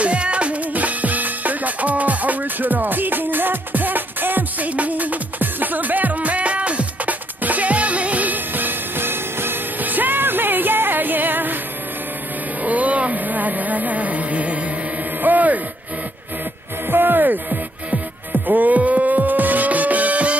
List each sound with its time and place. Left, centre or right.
0.0 s music: right
12.6 s a sound: right
16.8 s music: right